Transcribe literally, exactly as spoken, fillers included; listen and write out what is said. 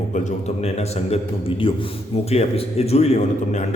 મોકલજો, હું તમને એના સંગતનો વિડીયો મોકલી આપીશ, એ જોઈ લેવાનો, તમને.